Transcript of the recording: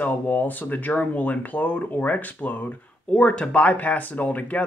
Cell wall so the germ will implode or explode, or to bypass it altogether.